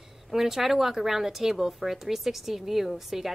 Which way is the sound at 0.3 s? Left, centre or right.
Centre.